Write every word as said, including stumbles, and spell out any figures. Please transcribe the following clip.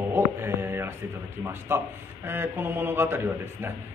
を、えー、やらせていただきました。えー、この物語はですね。